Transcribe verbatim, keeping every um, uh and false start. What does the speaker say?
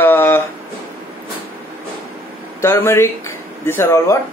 Uh, turmeric, these are all what?